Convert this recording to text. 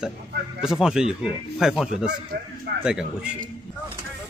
不是放学以后，快放学的时候再赶过去。